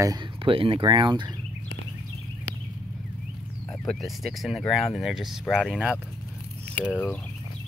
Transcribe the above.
I put in the ground. I put the sticks in the ground and they're just sprouting up. So.